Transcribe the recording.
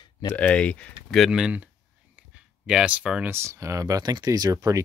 A Goodman gas furnace, but I think these are pretty